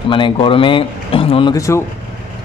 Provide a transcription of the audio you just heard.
মানে গরমে অন্য কিছু।